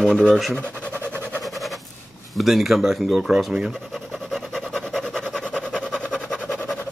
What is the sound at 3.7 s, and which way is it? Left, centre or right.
Vehicle, centre.